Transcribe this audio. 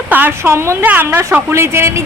তার সম্বন্ধে আমরা সকলেই জেনে নিচ্ছি।